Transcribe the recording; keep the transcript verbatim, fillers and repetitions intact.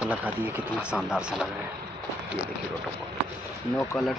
लगा दिए, कितना शानदार सा लग रहा है। ये देखिए रोटोपॉट, नो कलर।